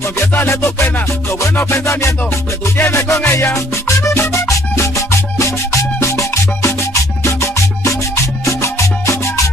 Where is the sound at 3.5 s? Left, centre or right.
Left.